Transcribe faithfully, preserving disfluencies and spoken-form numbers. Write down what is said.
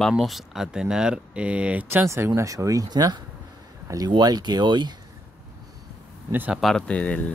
Vamos a tener eh, chance de alguna llovizna, al igual que hoy, en esa parte del,